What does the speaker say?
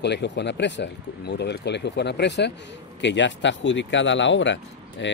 Colegio Juana Presa, el muro del Colegio Juana Presa, que ya está adjudicada la obra.